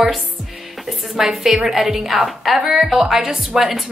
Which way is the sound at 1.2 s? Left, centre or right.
Centre.